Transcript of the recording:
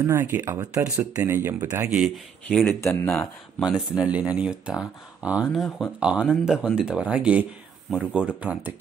ಅವತರಿಸುತ್ತೇನೆ ಎಂಬುದಾಗಿ ಹೇಳಿದ್ದನ್ನು ಮನಸ್ಸಿನಲ್ಲಿ ನೆನೆಯುತ್ತಾ ಆನಂದ ಹೊಂದಿದವರಾಗಿ ಮುರುಗೋಡು ಪ್ರಾಂತಕ್ಕೆ.